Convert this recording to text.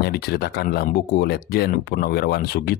Diceritakan dalam buku Letjen Purnawirawan Sugito.